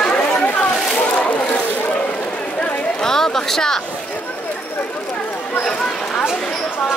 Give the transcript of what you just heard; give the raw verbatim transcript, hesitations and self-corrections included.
Аа, багшаа.